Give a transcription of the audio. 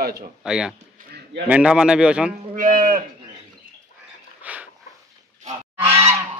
ଆଜ୍ଞା, ମେଣ୍ଢା ମାନେ ବି ଅଛନ୍।